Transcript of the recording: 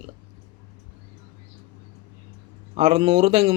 600 തെങ്ങ്.